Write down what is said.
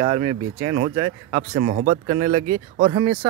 में बेचैन हो जाए, आपसे मोहब्बत करने लगे और हमेशा।